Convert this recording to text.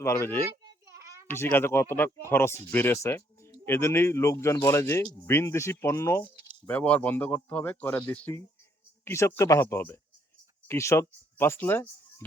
পারবে যে কৃষিকাজে কতটা খরচ বেড়েছে। এজন্যই লোকজন বলে যে বিনদেশি পণ্য ব্যবহার বন্ধ করতে হবে, করে দেশি কৃষককে বাঁচাতে হবে। কৃষক বাঁচলে।